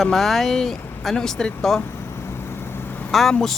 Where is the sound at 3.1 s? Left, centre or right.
Centre.